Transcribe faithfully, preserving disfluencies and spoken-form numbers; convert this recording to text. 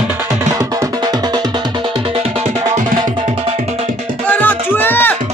Raju.